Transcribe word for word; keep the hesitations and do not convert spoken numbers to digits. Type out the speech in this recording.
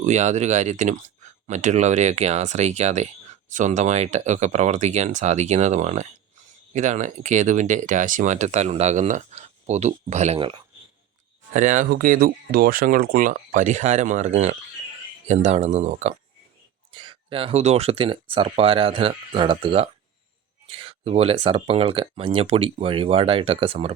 യാതൊരു കാര്യത്തിനും മറ്റുള്ളവരെയൊക്കെ ആശ്രയിക്കാതെ സ്വന്തമായിട്ട് ഒക്കെ പ്രവർത്തിക്കാൻ സാധിക്കുന്നതുമാണ്. ഇതാണ് കേതുവിന്റെ രാശിമാറ്റത്താൽ ഉണ്ടാകുന്ന പൊതുഫലങ്ങൾ. രാഹുകേതു ദോഷങ്ങൾക്കുള്ള പരിഹാര മാർഗങ്ങൾ എന്താണെന്ന് നോക്കാം. രാഹുദോഷത്തിന് സർപ്പാരാധന നടത്തുക. അതുപോലെ സർപ്പങ്ങൾക്ക് മഞ്ഞപ്പൊടി വഴിപാടായിട്ടൊക്കെ സമർപ്പിക്കുക.